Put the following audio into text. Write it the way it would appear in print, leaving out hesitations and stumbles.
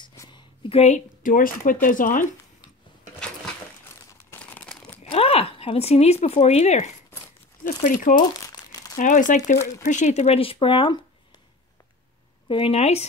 Great doors to put those on. Ah, haven't seen these before either. These look pretty cool. I always like to appreciate the reddish brown. Very nice.